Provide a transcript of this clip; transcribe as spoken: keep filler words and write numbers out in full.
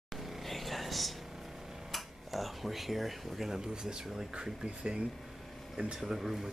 Hey guys, uh, we're here. We're gonna move this really creepy thing into the room with.